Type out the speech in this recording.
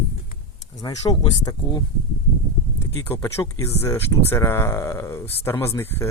Знайшов ось такий колпачок із штуцера з тормозних.